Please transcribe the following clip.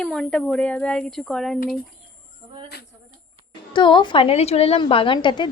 মনটা ভরে যাবে, আর কিছু করার নেই। তো ফাইনালি চলে এলাম বাগানটাতে।